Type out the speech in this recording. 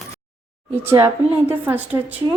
ఈ చేపలను అయితే ఫస్ట్ వచ్చి